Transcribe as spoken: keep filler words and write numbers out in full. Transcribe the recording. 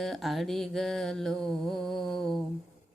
அடிகளோ.